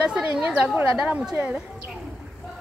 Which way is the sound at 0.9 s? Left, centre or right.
Centre.